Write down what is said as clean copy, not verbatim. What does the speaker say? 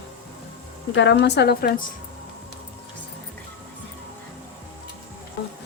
Garam masala friends.